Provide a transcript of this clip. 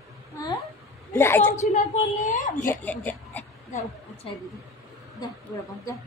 हाँ? ले आइज। पाउँछु ला पर्ने। ले, ले, ले। जा, अच्छा, जा, जा, बुढा, जा।